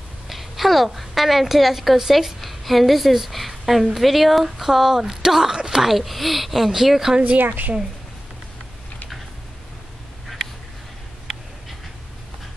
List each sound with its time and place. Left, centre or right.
0.3 s a woman's voice: centre
7.3 s a woman's voice: right